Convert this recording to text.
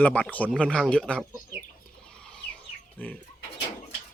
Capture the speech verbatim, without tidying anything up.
ระบัดขนค่อนข้างเยอะนะครับ นี่